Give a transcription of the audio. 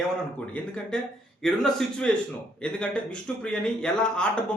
ఏమని అనుకోండి. ఎందుకంటే ఈడున్న సిచ్యువేషను, ఎందుకంటే విష్ణుప్రియని ఎలా ఆట